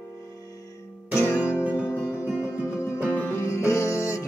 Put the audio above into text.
Juliet.